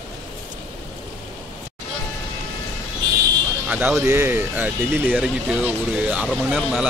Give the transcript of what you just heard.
அதாவது டெல்லியில் இறங்கிட்டு ஒரு அரை மணி நேரம் மேலே.